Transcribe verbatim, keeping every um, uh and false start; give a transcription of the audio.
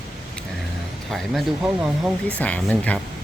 อ่าถอยมาดูห้องนอนห้องที่สามกันครับ